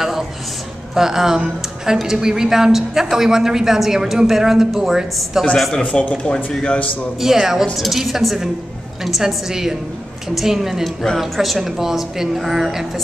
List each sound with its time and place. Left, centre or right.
0.0 s a sound: centre
0.9 s a woman's voice: centre
5.8 s speech: left
7.2 s a woman's voice: centre